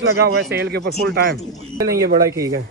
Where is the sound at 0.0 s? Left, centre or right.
Right.